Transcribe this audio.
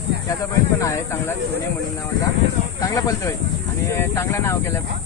त्याचा बैल पण आहे चांगला, सोने म्हणून नावाचा, चांगला पलतोय आणि चांगलं नाव केलं.